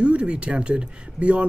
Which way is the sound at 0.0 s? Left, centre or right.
Right.